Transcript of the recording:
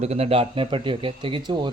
കൊടുക്കുന്ന ഡാട്ടിനെ പറ്റിയൊക്കെ തികച്ചും.